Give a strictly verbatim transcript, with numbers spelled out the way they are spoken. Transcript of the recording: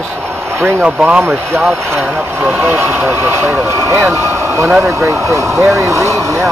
Bring Obama's jobs plan up for a vote because they're afraid of it. And one other great thing, Harry Reid now.